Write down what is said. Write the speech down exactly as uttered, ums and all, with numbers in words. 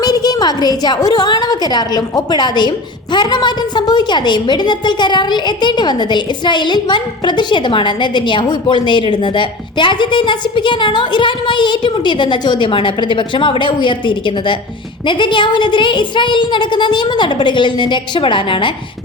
അമേരിക്കയും ആഗ്രഹിച്ച ഒരു ആണവ കരാറിലും ഒപ്പിടാതെയും ഭരണമാറ്റം സംഭവിക്കാതെയും വെടിനിർത്തൽ കരാറിൽ എത്തേണ്ടി വന്നതിൽ ഇസ്രായേലിൽ വൻ പ്രതിഷേധമാണ് നെതന്യാഹു ഇപ്പോൾ നേരിടുന്നത്. രാജ്യത്തെ നശിപ്പിക്കാനാണോ ഇറാനുമായി ഏറ്റുമുട്ടിയതെന്ന ചോദ്യമാണ് പ്രതിപക്ഷം അവിടെ ഉയർത്തിയിരിക്കുന്നത്. നെതന്യാഹുവിനെതിരെ ഇസ്രായേലിൽ നടക്കുന്ന നിയമ നടപടികളിൽ നിന്ന് രക്ഷപ്പെടാനാണ്.